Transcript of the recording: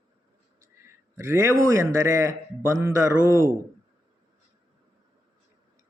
ರೇವು ಎಂದರೆ ಬಂದರು.